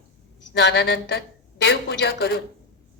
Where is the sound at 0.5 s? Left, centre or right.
Left.